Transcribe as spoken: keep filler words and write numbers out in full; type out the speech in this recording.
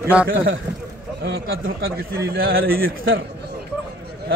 قد قد قلت لي لا لا يدير أكثر.